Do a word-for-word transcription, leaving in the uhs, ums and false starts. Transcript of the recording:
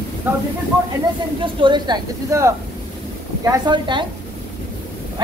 Now this is for N S N G O storage tank. This is a gas oil tank.